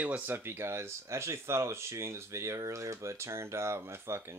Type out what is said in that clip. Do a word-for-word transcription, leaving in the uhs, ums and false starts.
Hey, what's up, you guys? I actually thought I was shooting this video earlier, but it turned out my fucking